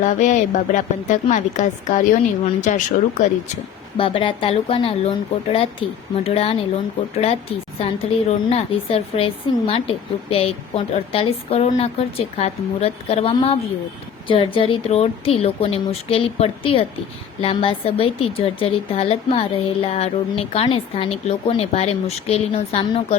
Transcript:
તળાવિયાએ બાબરા પંથકમાં વિકાસ કાર્યોની વણઝાર શરૂ કરી છે. બાબરા તાલુકાના લોનકોટડાથી મઢડા અને લોનકોટડાથી સાંથળી રોડના રિસરફેસિંગ માટે રૂપિયા 1.48 કરોડના ખર્ચે ખાતમુહૂર્ત કરવામાં આવ્યું હતું. જર્જરિત રોડથી લોકોને મુશ્કેલી પડતી હતી. લાંબા સમયથી જર્જરિત હાલતમાં રહેલા આ રોડને કારણે સ્થાનિક લોકોને ભારે મુશ્કેલીનો સામનો.